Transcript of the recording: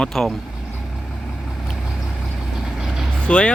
ทอง สวย